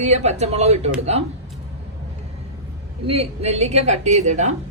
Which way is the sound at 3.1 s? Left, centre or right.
Right.